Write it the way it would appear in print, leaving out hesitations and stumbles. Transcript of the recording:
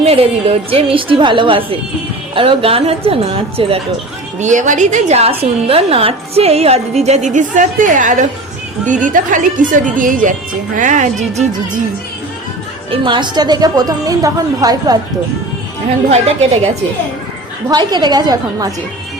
মেরে দিল, যে মিষ্টি ভালোবাসে। আর ও গান হচ্ছে, নাচছে দেখো বিয়ে বাড়িতে যা সুন্দর নাচছে এই অদ্রিজা দিদির সাথে। আর দিদি তো খালি কিশোরী দিয়েই যাচ্ছে। হ্যাঁ জিজি জিজি। এই মাছটা দেখে প্রথম দিন তখন ভয় পাতো, এখন ভয়টা কেটে গেছে, ভয় কেটে গেছে এখন মাছে।